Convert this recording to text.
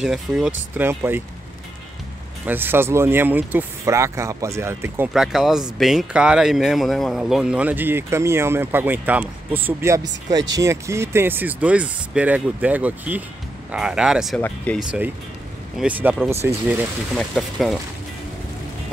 Né? Fui em outros trampos aí. Mas essas loninhas é muito fraca, rapaziada. Tem que comprar aquelas bem caras aí mesmo, né, mano? A lonona de caminhão mesmo pra aguentar, mano. Vou subir a bicicletinha aqui. Tem esses dois berego-dego aqui. A arara, sei lá o que é isso aí. Vamos ver se dá pra vocês verem aqui como é que tá ficando.